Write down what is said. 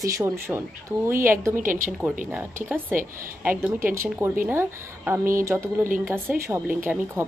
শোন শোন, তুই একদমই টেনশন করবি না, ঠিক আছে? একদমই টেনশন করবি না। আমি যতগুলো লিঙ্ক আছে সব লিঙ্কে আমি খবর।